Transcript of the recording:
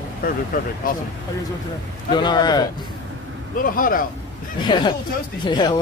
Perfect, perfect. Awesome. How you guys doing today? Doing all right. A little hot out. Yeah. A little toasty. Yeah.